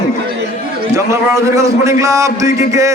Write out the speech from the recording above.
Janglapara Rajinikanth sporting club 2 কিকে।